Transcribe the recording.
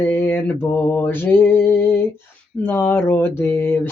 Син Божий народився.